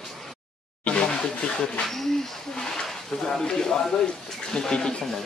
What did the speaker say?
តិចតិចទៀត ទៅដូចជាអត់នេះតិចតិចសិន។